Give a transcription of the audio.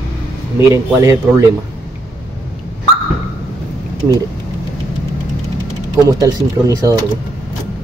Miren cuál es el problema. Miren cómo está el sincronizador, ¿ve?